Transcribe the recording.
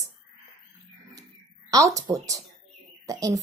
Output. The